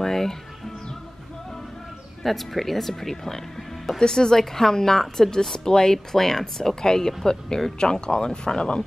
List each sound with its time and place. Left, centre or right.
0.0 s music: centre
2.2 s speech: centre
6.1 s speech: centre